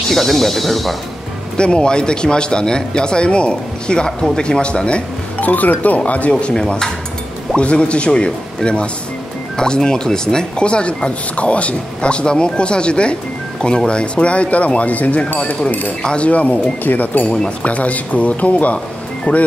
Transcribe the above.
火が全部やってくれるから。でもう沸いてきましたね。野菜も火が通ってきましたね。そうすると味を決めます。薄口醤油入れます。味の素ですね。小さじ、少しだしだも小さじでこのぐらい。これ入ったらもう味全然変わってくるんで、味はもう OK だと思います。優しく豆腐がこれ。